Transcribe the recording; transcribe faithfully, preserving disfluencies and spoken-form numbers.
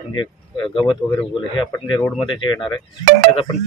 म्हणजे गवत वगैरे उगवलं, हे आपण जे रोडमध्ये जे येणार आहे त्यात आपण.